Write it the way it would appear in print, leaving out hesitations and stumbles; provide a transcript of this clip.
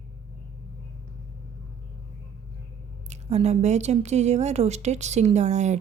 અને 2 ચમચી જેવા રોસ્ટેડ શિંગદાણા એડ.